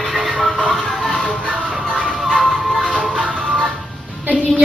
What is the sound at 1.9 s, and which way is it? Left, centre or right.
Music, right.